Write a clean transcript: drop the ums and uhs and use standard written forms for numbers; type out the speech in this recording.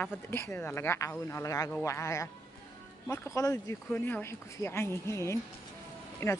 Xaafadda dhexdeeda lagaa caawina oo lagaaga wacaya. Marka qolada Diakonie-ha waxay ku fiican yihiin inaad.